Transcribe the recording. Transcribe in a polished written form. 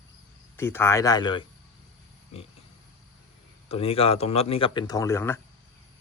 ที่ท้ายได้เลย นี่ ตัวนี้ก็ตรงน็อตนี้ก็เป็นทองเหลืองนะ